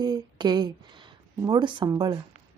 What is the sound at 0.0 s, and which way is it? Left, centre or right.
Speech, centre.